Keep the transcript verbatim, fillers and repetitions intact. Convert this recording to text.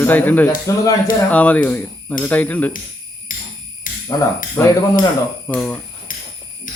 Tight ഉണ്ട്. Just ഒന്ന് കാണിച്ചു തരാം. ആ, മതി മതി, നല്ല ടൈറ്റ് ഉണ്ട്. കണ്ടോ, ബ്ലേഡ് വന്നിട്ടുണ്ടോ? ഉവ്വ്.